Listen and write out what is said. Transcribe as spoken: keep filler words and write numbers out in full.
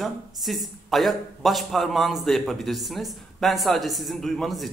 Siz ayak baş parmağınızla yapabilirsiniz. Ben sadece sizin duymanız için.